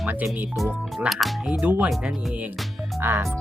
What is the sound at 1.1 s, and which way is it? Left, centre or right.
Speech, centre.